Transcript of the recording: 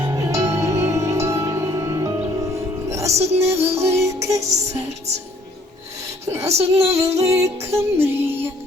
В нас одне велике серце, в нас одна велика мрія.